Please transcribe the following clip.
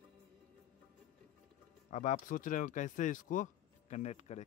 अब आप सोच रहे हो कैसे इसको कनेक्ट करें।